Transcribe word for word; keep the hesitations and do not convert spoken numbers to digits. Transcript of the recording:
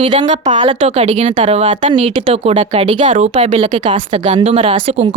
ఈ విధంగా పాలతో కడిగిన తర్వాత నీటితో కూడా కడిగి ఆ రూపాయి బిళ్ళకి కాస్త గంధము రాసి కుంకుమ.